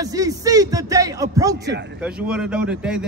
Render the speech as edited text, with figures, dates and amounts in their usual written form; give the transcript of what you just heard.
As ye see the day approaching. Because you want to know the day that